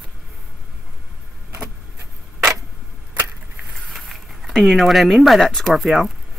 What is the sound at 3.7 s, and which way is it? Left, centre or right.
Speech, centre.